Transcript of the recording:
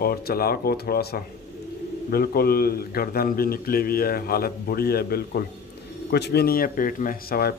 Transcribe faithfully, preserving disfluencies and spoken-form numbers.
और चालाक हो थोड़ा सा। बिल्कुल गर्दन भी निकली हुई है, हालत बुरी है बिल्कुल, कुछ भी नहीं है पेट में सवाए।